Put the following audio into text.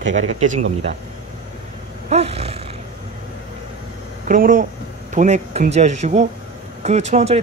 대가리가 깨진 겁니다. 그러므로 돈에 금지해 주시고 그 1,000원짜리.